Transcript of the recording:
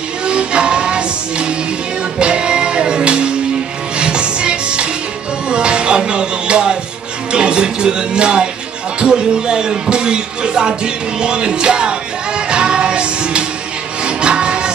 I see you buried 6 feet below. Another life goes into the night. I couldn't let him breathe 'cause I didn't want to die. I see.